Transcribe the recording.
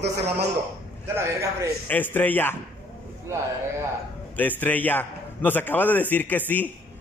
Se la mando. De la verga, Fred. Estrella. La verga. Estrella. Nos acaba de decir que sí.